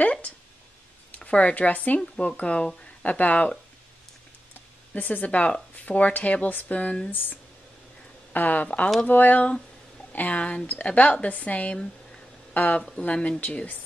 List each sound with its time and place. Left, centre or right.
0.0 s a sound: left
1.2 s speech: left
2.0 s speech: centre; by 3.5 s left
4.9 s speech: left
7.1 s speech: left